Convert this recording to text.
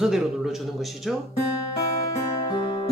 순서대로 눌러주는 것이죠.